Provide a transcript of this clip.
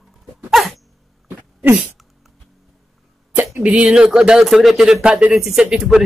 Chat bidi no ko da sobre te pha de si chat di tu.